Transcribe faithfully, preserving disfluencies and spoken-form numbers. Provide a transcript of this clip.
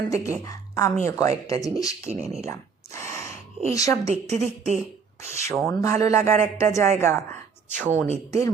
থেকে আমিও কয়েকটা জিনিস কিনে নিলাম। এইসব দেখতে দেখতে ভীষণ ভালো লাগার একটা জায়গা ছৌ নৃত্যের।